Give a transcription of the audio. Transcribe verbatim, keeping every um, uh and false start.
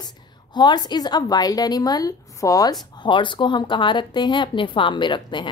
Horse is a wild animal, false. Horse को हम कहाँ रखते हैं? अपने फार्म में रखते हैं।